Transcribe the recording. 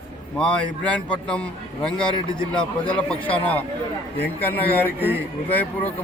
మా ఇబ్రాహీంపట్నం రంగారెడ్డి జిల్లా ప్రజల పక్షాన వెంకన్న గారికి హృదయపూర్వక.